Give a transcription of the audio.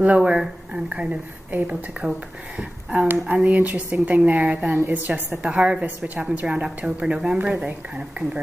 Lower and kind of able to cope. And the interesting thing there then is just that the harvest, which happens around October, November, they kind of convert.